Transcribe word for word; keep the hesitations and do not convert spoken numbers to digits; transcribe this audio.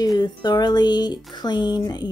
To thoroughly clean.